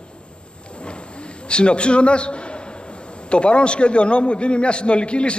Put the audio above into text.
Συνοψίζοντας, το παρόν σχέδιο νόμου δίνει μια συνολική λύση.